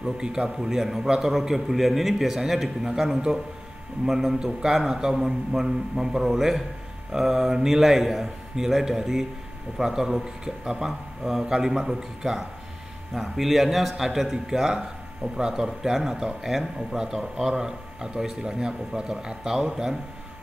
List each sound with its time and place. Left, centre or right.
0.0 s a man's voice: centre